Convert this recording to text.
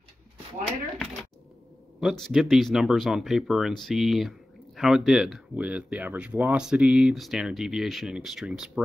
Quieter? Let's get these numbers on paper and see how it did with the average velocity, the standard deviation, and extreme spread.